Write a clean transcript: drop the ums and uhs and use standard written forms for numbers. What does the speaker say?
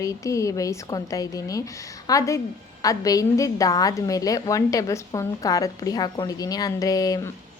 ರೀತಿ ಬೇಯಿಸ್ಕೊತಾ ಇದ್ದೀನಿ. ಅದು ಬೆಂದಿದ್ದಾದಮೇಲೆ 1 ಟೇಬಲ್ ಸ್ಪೂನ್ ಖಾರದ ಪುಡಿ ಹಾಕ್ಕೊಂಡಿದ್ದೀನಿ. ಅಂದರೆ.